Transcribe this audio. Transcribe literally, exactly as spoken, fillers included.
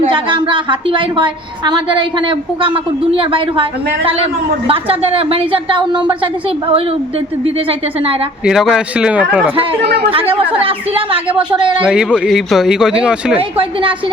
জায়গা আমরা হাতি বাইর হয়, আমাদের এইখানে পোকামাকড় দুনিয়ার বাইর হয়। তাহলে বাচ্চাদের ম্যানেজারটাও নম্বর চাইতেছে, ওই দিতে- দিতে চাইতেছে না এরা। এর আগে আসছিলেন আপনারা? হ্যাঁ, আগে বছরে আসছিলাম, আগে বছরে এরা না, এই এই এই কয়দিনও আসছিলেন? এই কয়েকদিন আসি।